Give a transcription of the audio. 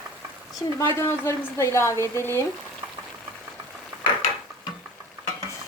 Şimdi maydanozlarımızı da ilave edelim.